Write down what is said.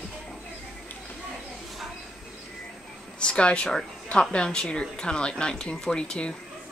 Skyshark, top-down shooter, kind of like 1942.